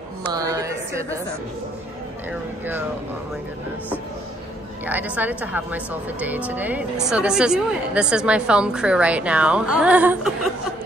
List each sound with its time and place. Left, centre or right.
0.3 s a woman's voice: centre
4.8 s a woman's voice: centre